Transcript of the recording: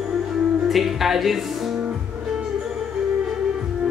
Thick edges.